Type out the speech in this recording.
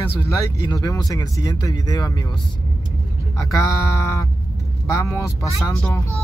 Sus like y nos vemos en el siguiente video, amigos. Acá vamos pasando.